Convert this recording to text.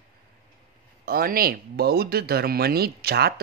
અને બૌદ્ધ ધર્મની જાત.